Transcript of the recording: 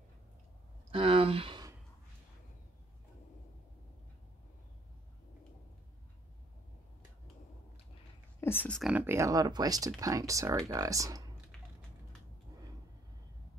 This is going to be a lot of wasted paint, sorry guys.